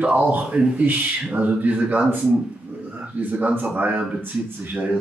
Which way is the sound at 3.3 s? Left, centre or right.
Right.